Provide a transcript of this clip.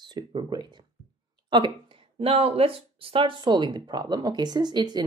Super great. Okay, now let's start solving the problem. Okay, since it's in